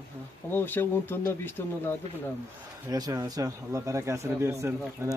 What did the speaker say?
Ammo o'sha 10 tonna, 5 tonnalarni bilamiz. Yasha, yasha, Alloh barakasini bersin. Mana.